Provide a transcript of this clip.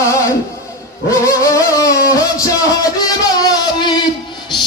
ও শাহজি ভাই।